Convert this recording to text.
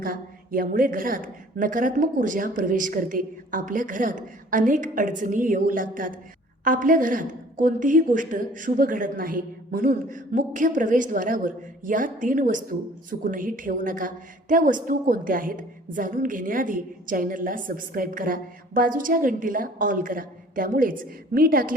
यामुळे घरात नकारात्मक ऊर्जा प्रवेश करते. आपल्या घरात अनेक अडचणी येऊ लागतात. आपल्या घरात कोणतीही गोष्ट शुभ घडत नाही. म्हणून मुख्य प्रवेशद्वारावर या तीन वस्तू चुकूनही ठेवू नका. त्या वस्तू कोणत्या आहेत जाणून घेण्याआधी चॅनलला सबस्क्राईब करा, बाजूच्या घंटीला ऑल करा. त्यामुळेच मी टाकले.